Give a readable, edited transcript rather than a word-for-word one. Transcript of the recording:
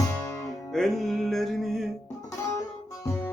Ellerini.